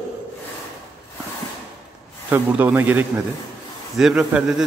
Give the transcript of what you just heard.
Tabi burada ona gerekmedi. Zebra perdede.